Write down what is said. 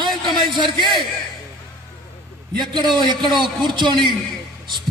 సాయంత్రం అయ్యేసరికి ఎక్కడో ఎక్కడో కూర్చొని.